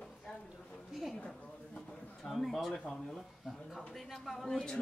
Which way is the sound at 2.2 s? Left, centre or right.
Centre.